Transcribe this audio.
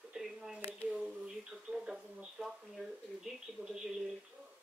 Potrebno energijo vložiti v to, da bomo sploh imeli ljudi, ki bodo želeli.